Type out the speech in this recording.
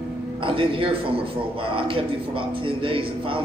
I didn't hear from her for a while. I kept him for about 10 days, and finally